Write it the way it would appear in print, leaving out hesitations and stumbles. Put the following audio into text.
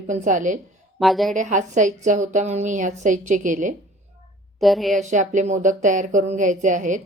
पण चालेल. माझ्याकडे हाच साईजचा होता म्हणून मी ह्याच साईजचे केले. तर हे असे आपले मोदक तयार करून घ्यायचे आहेत.